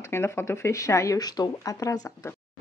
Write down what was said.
Ainda falta eu fechar e eu estou atrasada.